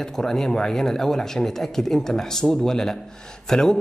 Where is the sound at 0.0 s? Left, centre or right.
Centre.